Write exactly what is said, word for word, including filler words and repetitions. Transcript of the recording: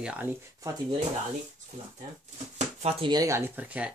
Regali, fatevi regali, scusate, eh. Fatevi regali perché.